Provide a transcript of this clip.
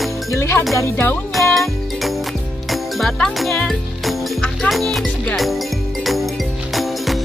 Dilihat dari daunnya, batangnya, akarnya yang segar.